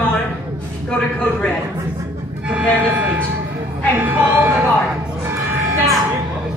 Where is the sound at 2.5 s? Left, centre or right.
Centre.